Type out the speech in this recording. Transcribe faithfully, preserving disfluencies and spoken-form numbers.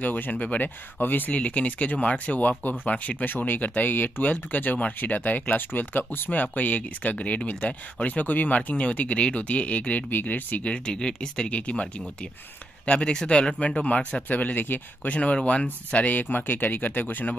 का question paper है obviously, लेकिन इसके जो मार्क्स है वो आपको मार्कशीट में शो नहीं करता है। ये ट्वेल्थ का जो मार्कशीट आता है क्लास ट्वेल्थ का, उसमें आपका ये इसका ग्रेड मिलता है और इसमें कोई भी मार्किंग नहीं होती, ग्रेड होती है A grade, B grade, C grade, D grade, इस तरीके की मार्किंग होती है। तो यहाँ पे देख सकते हो allotment of marks. सबसे पहले देखिए question number one साढ़े एक मार्क के कैरी करते हैं, क्वेश्चन नंबर।